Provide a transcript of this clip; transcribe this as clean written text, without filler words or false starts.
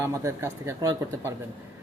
আমাদের কাছ থেকে ক্রয় করতে পারবেন।